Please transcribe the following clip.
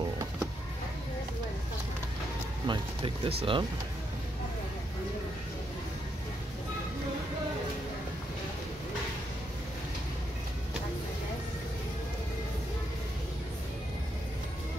Might pick this up.